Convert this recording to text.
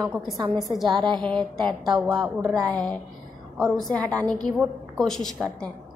आंखों के सामने से जा रहा है, तैरता हुआ उड़ रहा है और उसे हटाने की वो कोशिश करते हैं।